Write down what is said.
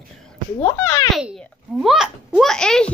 Why? What is